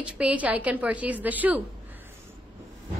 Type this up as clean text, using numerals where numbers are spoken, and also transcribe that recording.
Page I can purchase the shoe?